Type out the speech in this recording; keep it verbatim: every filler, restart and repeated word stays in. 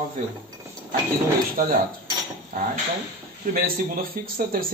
Aqui no eixo talhado. Tá? Então, primeira e segunda fixa, terceira.